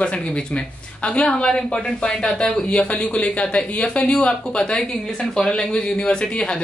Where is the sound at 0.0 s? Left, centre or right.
Left.